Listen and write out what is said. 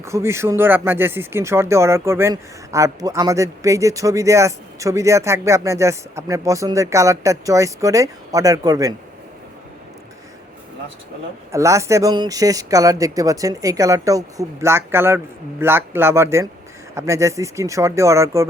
খুবই সুন্দর। আপনার জাস্ট স্ক্রিনশট দিয়ে অর্ডার করবেন। আর আমাদের পেজে ছবি দেওয়া থাকবে, আপনার জাস্ট আপনার পছন্দের কালারটা চয়েস করে অর্ডার করবেন। Last colour. Last এবং শেষ কালার দেখতে পাচ্ছেন, এই কালারটাও খুব black colour, black লাভার দেন। আপনার জাস্ট স্ক্রিনশট দিয়ে অর্ডার করবেন।